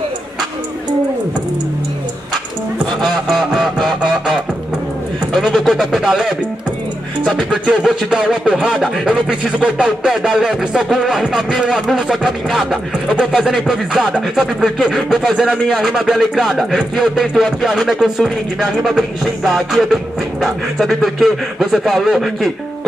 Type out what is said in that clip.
Eu não vou cortar o pé da lebre. Sabe por que eu vou te dar uma porrada? Eu não preciso cortar o pé da lebre, só com uma rima minha eu anulo sua caminhada. Eu vou fazendo improvisada, sabe por quê? Vou fazendo a minha rima bem alegrada. Que eu tento aqui a rima é com swing, minha rima bem ginga, aqui é bem-vinda. Sabe por quê? Você falou que